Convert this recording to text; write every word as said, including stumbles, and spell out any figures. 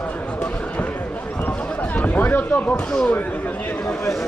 Pojď do toho, boxuj!